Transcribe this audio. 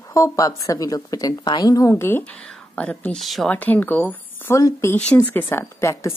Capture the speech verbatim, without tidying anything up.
Hope आप सभी लोग fit and fine होंगे और अपनी शॉर्ट हैंड को फुल पेशेंस के साथ प्रैक्टिस।